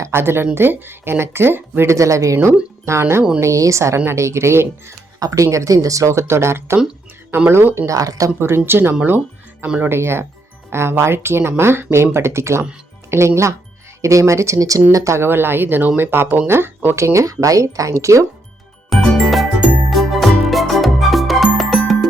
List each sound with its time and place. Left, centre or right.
0.0 s a woman's voice: right
7.9 s speech: right
8.4 s speech: right
9.0 s music: right
9.6 s speech: centre
9.9 s a woman's voice: right
18.9 s music: centre